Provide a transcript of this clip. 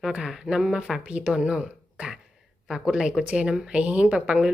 เนาะค่ะนำมาฝากพี่ตอนน้องค่ะ ฝากกดไลค์กดแชร์นำให้เฮงๆปังๆ